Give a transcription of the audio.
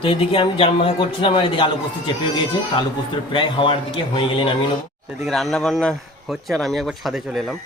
তো এদিকে আমি জাম মাখা করছিলাম, আর এদিকে আলু পোস্ত চেপেও গিয়েছে। তো আলু পোস্ত প্রায় হওয়ার দিকে হয়ে গেলে নামিয়ে নেবো। তো এদিকে রান্না বান্না হচ্ছে, আর আমি একবার ছাদে চলে এলাম।